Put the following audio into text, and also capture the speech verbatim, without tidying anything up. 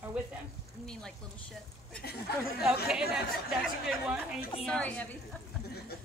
Are with them? You mean like little shit? Okay, that's, that's a good one. Anything else? Sorry, Abby.